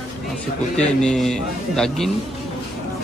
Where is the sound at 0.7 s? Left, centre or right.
Centre.